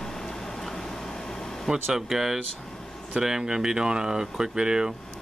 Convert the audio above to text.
What's up, guys? Today I'm going to be doing a quick video.